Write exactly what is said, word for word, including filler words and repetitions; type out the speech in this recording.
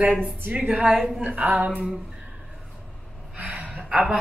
Selben Stil gehalten, ähm, aber